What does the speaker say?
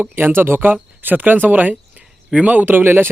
यांचा धोका शेतकऱ्यांसमोर आहे. विमा उतरवलेल्या.